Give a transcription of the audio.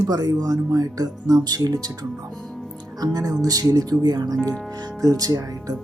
പറയുവാനുമായിട്ട് നാം ശീലിച്ചിട്ടുണ്ടോ? അങ്ങനെ ഒന്ന് ശീലിക്കുകയാണെങ്കിൽ തീർച്ചയായിട്ടും.